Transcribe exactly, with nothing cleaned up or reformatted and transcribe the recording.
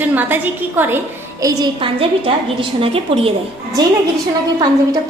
মাতাজি কি করে, এই যে এই পাঞ্জাবিটা গিরিশোনাকে পরিয়ে দেয়। যেই না গিরিশোনাকে পাঞ্জাবিটা।